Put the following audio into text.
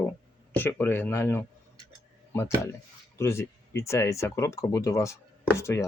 чи оригінальну в металі. Друзі, і ця коробка буде у вас стояти.